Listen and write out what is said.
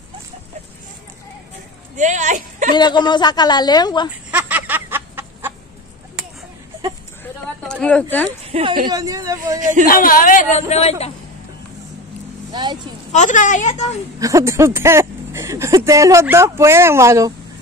Mira cómo saca la lengua. Vamos a ver, otra vuelta. ¿Otra galleta? Ustedes los dos pueden, mano.